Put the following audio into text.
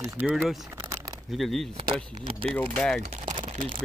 These noodles. Look at these, especially this big old bag. These.